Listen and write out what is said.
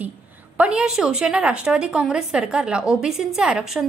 पण या शिवसेना राष्ट्रवादी काँग्रेस सरकारला ओबीसींचे आरक्षण.